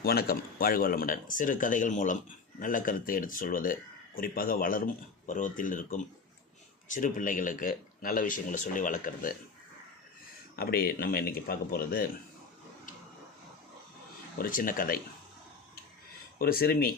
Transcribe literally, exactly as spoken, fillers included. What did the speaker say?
வணக்கம், வாழ்க வளமுடன். சிறு கதைகள் மூலம் நல்ல கருத்தை எடுத்து சொல்வது, குறிப்பாக வளரும் பருவத்தில் இருக்கும் சிறு பிள்ளைகளுக்கு நல்ல விஷயங்களை சொல்லி வளர்க்குறது. அப்படி நம்ம இன்றைக்கி பார்க்க போகிறது ஒரு சின்ன கதை. ஒரு சிறுமி.